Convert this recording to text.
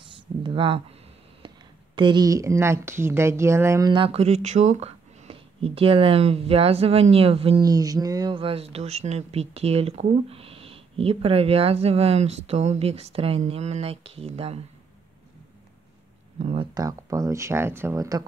2, 3 накида делаем на крючок и делаем ввязывание в нижнюю воздушную петельку и провязываем столбик с тройным накидом. Вот так получается. Вот такой.